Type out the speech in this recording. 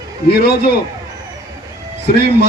ఈరోజు శ్రీ.